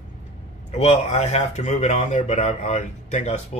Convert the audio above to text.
Well, I have to move it on there, but I think I spooled.